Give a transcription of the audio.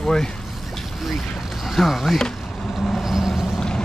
Way. Golly.